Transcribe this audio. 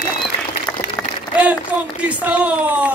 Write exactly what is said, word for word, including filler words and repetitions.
El Conquistador.